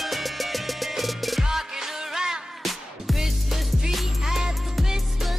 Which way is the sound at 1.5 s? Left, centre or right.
Centre.